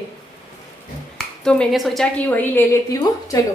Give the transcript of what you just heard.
तो मैंने सोचा कि वही ले लेती हूँ। चलो।